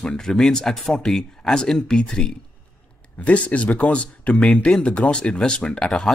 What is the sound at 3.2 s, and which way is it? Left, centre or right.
Speech, left.